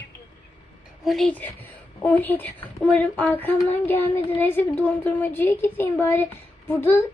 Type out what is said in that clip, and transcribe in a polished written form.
O neydi? O neydi? Umarım arkamdan gelmedi. Neyse, bir dondurmacıya gideyim bari. Burada.